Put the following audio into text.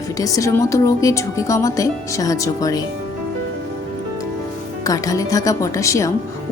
ডায়াবেটিসের মতো রোগের ঝুঁকি কমাতে সাহায্য করে। কাঁঠালে থাকা পটাশিয়াম।